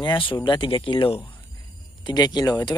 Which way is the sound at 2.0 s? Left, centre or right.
Left.